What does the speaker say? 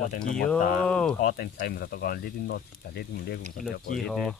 Ob teev ntxhais mus txog ko liab twb noj tsis tag, liab twb mus liab kuv mus txog ko liab twb